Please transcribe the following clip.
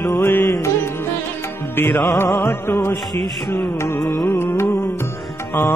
লয়ে বিরাট শিশু।